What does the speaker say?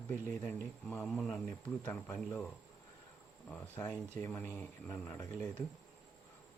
అబ్బే లేదండి, మా అమ్మ నన్ను ఎప్పుడూ తన పనిలో సాయం చేయమని నన్ను అడగలేదు.